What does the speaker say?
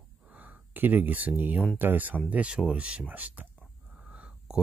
キルギスに4対3で勝利しました。